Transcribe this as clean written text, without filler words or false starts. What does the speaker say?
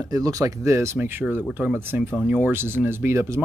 It looks like this. Make sure that we're talking about the same phone. Yours isn't as beat up as mine.